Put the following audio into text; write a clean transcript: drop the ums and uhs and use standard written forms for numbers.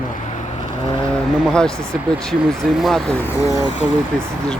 Намагаєшся себе чимось займати, бо коли ти сидиш.